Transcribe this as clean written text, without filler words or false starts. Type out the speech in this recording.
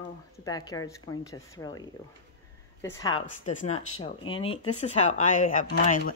The backyard's going to thrill you. This house does not show any. This is how I have my